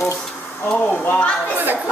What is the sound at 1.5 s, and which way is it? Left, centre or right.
Speech, right.